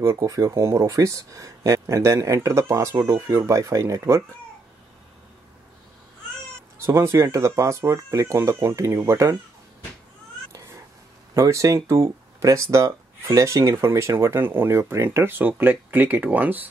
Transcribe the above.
Network of your home or office, and then enter the password of your Wi-Fi network. So once you enter the password, click on the continue button. Now it's saying to press the flashing information button on your printer, so click it once.